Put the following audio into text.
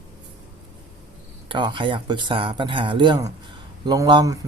ก็ใครอยากปรึกษาปัญหาเรื่อง ลง ROM